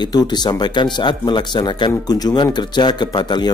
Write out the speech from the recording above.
Itu disampaikan saat melaksanakan kunjungan kerja ke Batalion.